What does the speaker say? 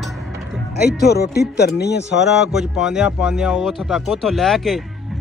تے ایتھوں روٹی دھرنی اے، سارا کجھ پاندیاں پاندیاں اوتھوں تک، اوتھوں لے کے۔